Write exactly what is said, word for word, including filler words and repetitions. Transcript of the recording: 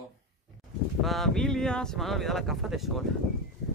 Familia, se me han olvidado las gafas de sol.